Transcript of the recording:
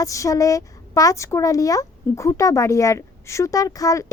সালে পাঁচকোড়ালিয়া ঘুটাবাড়িয়ার সুতারখাল।